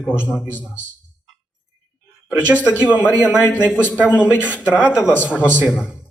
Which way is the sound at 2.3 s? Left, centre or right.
Centre.